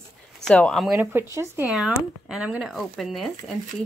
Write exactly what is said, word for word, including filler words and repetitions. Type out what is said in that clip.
So I'm gonna put this down and I'm gonna open this and see.